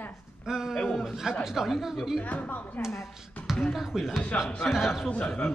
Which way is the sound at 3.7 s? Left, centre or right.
Centre.